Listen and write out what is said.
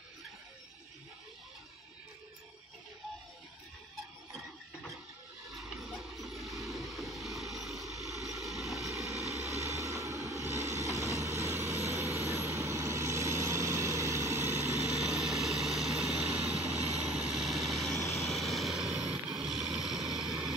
(no speech)